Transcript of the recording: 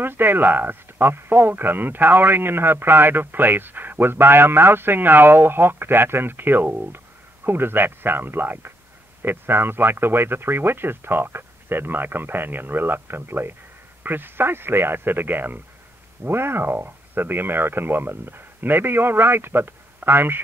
Tuesday last, a falcon towering in her pride of place was by a mousing owl hawked at and killed. Who does that sound like? It sounds like the way the three witches talk, said my companion reluctantly. Precisely, I said again. Well, said the American woman, maybe you're right, but I'm sure.